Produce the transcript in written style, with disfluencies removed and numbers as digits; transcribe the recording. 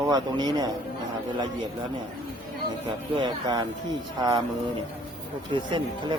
ราะว่าตรงนี้เนี่ยนะครับเวลาเหยียบแล้วเนี่ย นะครับด้วยอาการที่ชามือเนี่ยก็คือเส้นเขาเรียก